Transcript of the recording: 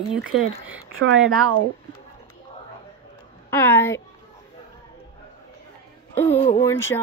You could try it out. Alright. Ooh, orange.